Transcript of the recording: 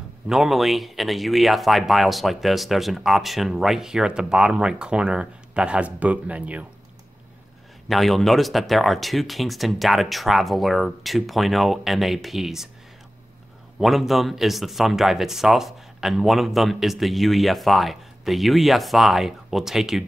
Normally, in a UEFI BIOS like this, there's an option right here at the bottom right corner that has boot menu. Now you'll notice that there are two Kingston DataTraveler 2.0 MAPs. One of them is the thumb drive itself, and one of them is the UEFI. The UEFI will take you